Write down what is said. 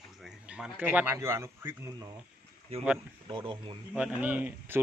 มัน ก็วัด มันอยู่อนุคลิปมุนเนาะ วัด โดโดมุน วัดอันนี้